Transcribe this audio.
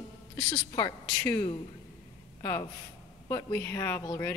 This is part two of what we have already.